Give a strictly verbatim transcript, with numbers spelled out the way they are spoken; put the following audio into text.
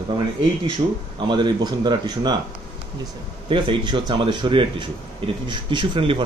তার মানে এই টিস্যু আমাদের এই বসুন্ধরা টিস্যু না। জি স্যার। ঠিক আছে, এই টিস্যু হচ্ছে আমাদের শরীরের টিস্যু। এটা tissue friendly for.